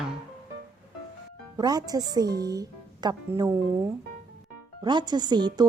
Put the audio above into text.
ราชสีห์กับหนู ราชสีห์ตัว